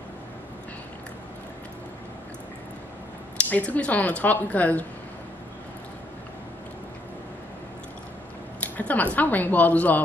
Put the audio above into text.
It took me so long to talk because I thought my tongue ring ball was off.